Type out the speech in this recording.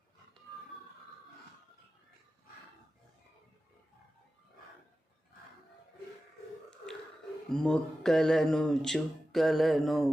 మొక్కలను చుక్కలను.